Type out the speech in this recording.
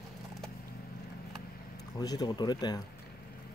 美味しいとこ取れたやん。